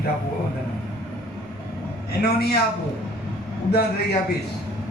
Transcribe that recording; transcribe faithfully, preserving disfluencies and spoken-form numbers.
આપું હો તને. એનો નહીં આપું, ઉદાહરણ તરીકે આપીશ.